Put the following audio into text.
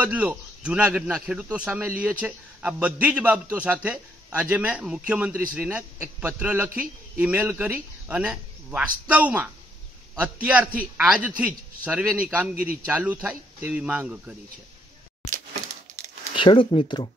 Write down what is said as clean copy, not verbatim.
બદલો જૂનાગઢના ખેડૂતો સામે લે છે. આ બધી જ બાબતો સાથે આજે મેં મુખ્યમંત્રીશ્રીને એક પત્ર લખી, ઈમેલ કરી અને વાસ્તવમાં અત્યારથી આજથી જ સર્વેની કામગીરી ચાલુ થાય તેવી માંગ કરી છે. ખેડૂત મિત્રો.